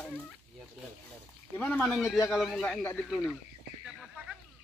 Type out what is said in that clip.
Iya, benar. Gimana manennya dia kalau nggak di pruning?